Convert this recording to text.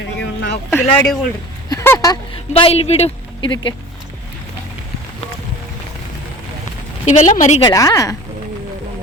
ನಾವು ಕಿಲಾಡಿಗಳ್ರಿ. ಬಾ ಇಲ್ಲಿ ಬಿಡು ಇದಕ್ಕೆ. ಇವೆಲ್ಲ ಮರಿಗಳಾ?